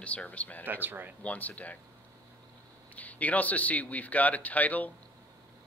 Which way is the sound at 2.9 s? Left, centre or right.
Centre.